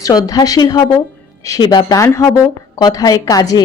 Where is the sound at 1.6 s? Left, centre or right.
Left.